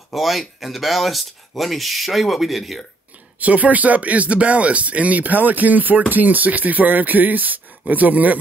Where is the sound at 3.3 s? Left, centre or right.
Right.